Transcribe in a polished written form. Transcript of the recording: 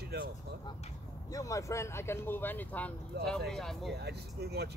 You know, huh? You, my friend, I can move anytime. You tell me, I move. Yeah, I just didn't want you.